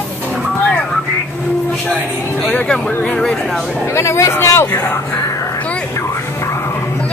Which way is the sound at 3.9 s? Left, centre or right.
Left.